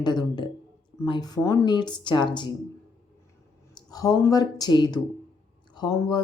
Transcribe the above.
My phone needs charging. Homework ചെയ്തു. Homework.